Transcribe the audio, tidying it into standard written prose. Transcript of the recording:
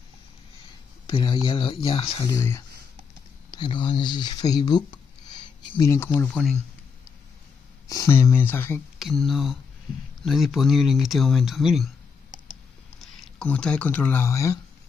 Pero ya salió ya. Lo van a decir Facebook y miren cómo lo ponen. El mensaje que no es disponible en este momento. Miren cómo está descontrolado, ¿eh?